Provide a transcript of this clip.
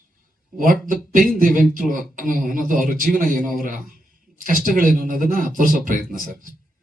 What the pain they went through ಅನ್ನೋದು, ಅವರ ಜೀವನ ಏನು, ಅವರ ಕಷ್ಟಗಳೇನು ಅನ್ನೋದನ್ನ ತೋರಿಸೋ ಪ್ರಯತ್ನ ಸರ್.